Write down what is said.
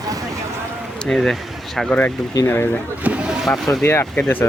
এই যে সাগরের একদম কিনারে, এই যে পাথর দিয়ে আটকে দিয়েছে।